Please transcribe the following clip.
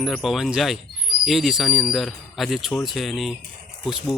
અંદર પવન જાય એ દિશાની અંદર આ જે છોડ છે એની ખુશ્બુ.